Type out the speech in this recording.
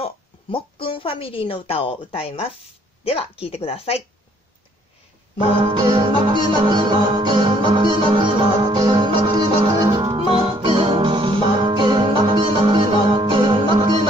もっくんファミリーの歌を歌います。では聴いてください。もっくんもくもくもっくんもくもくもっくんもくもくもっくんもっくんもくもくもっくんもく。